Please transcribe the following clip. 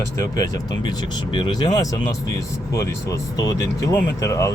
Бачите, опять автомобільчик собі розігнався. У нас тут скорість от 101 км, але